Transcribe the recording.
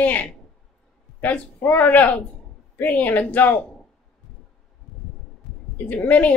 That's part of being an adult. Is admitting